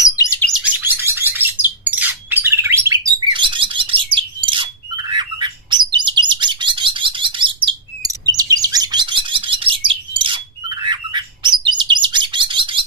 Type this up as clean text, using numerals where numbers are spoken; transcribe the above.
(no speech)